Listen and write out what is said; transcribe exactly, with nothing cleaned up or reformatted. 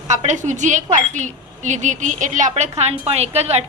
આપણે સૂજી એક વાટકી લીધી હતી, એટલે આપણે ખાંડ પણ એક જ વાટકી.